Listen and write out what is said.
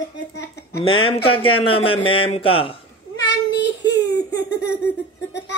Ma'am का क्या नाम है? मैम का? नानी।